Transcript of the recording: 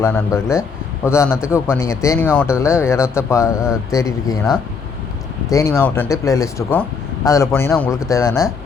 நண்பர்களே. உதாரணத்துக்கு இப்போ நீங்கள் தேனி மாவட்டத்தில் இடத்த தேடி இருக்கீங்கன்னா தேனி மாவட்டம்ன்ட்டு ப்ளேலிஸ்ட் இருக்கும். அதில் போனீங்கன்னா உங்களுக்கு தேவையான.